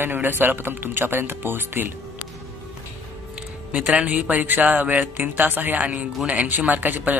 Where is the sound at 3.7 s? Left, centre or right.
Centre.